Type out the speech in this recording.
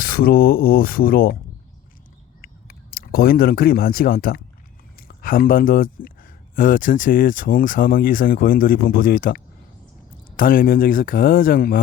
수로 고인돌은 그리 많지가 않다. 한반도 전체의 총 4만 개 이상의 고인돌이 분포되어 있다. 단일 면적에서 가장